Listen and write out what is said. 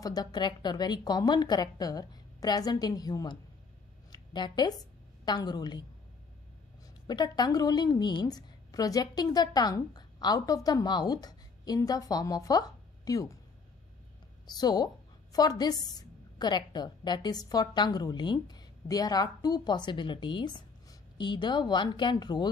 The character, very common character present in human, that is tongue rolling. But a tongue rolling means projecting the tongue out of the mouth in the form of a tube. So for this character, that is for tongue rolling, there are two possibilities. Either one can roll